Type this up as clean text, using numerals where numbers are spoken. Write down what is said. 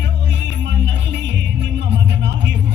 ಈ ಮಣ್ಣಲ್ಲಿಯೇ ನಿಮ್ಮ ಮಗನಾಗಿ.